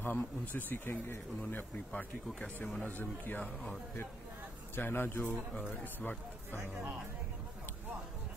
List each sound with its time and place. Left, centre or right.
0.0 s speech: left
1.9 s speech: centre
4.7 s speech: left